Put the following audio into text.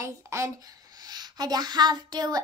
And I have to.